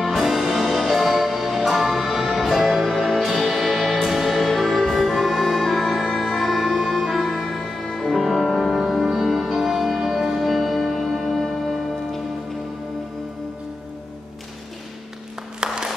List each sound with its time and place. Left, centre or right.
0.0 s music: centre
8.5 s music: centre
15.6 s a sound: centre